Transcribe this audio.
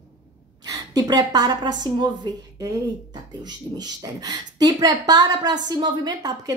Te prepara para se mover. Eita, Deus de mistério. Te prepara para se movimentar, porque